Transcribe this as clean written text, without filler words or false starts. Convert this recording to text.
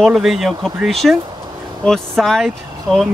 Following incorporation or site or.